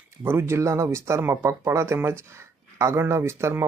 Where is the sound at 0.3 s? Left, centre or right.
Right.